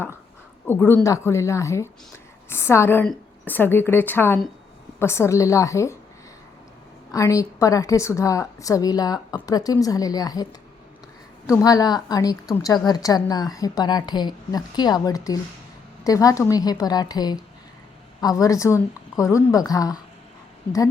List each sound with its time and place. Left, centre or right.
0.7 s a woman's voice: centre
7.1 s a woman's voice: centre